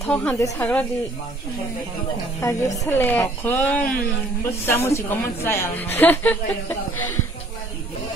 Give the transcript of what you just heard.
Thok hande sagra di. Agi sele. Thok, bwsa musi komon chaya.